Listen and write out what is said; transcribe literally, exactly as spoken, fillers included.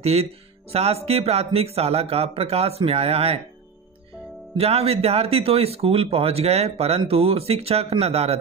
स्थित शासकीय प्राथमिक शाला का प्रकाश में आया है, जहां विद्यार्थी तो स्कूल पहुंच गए परंतु शिक्षक नदारद।